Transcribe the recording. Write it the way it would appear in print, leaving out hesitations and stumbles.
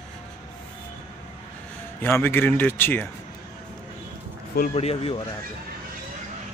यहाँ भी ग्रीनरी अच्छी है, फुल बढ़िया व्यू आ रहा है यहाँ पे।